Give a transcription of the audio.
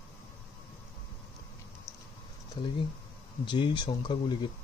তাহলে কি যেই সংখ্যাগুলিকে